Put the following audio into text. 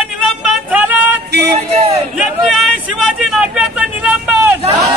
निलंबन झालं. API Shivaji नागवेचं निलंबन.